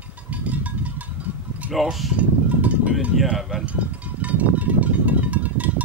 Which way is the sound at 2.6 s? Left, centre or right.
Right.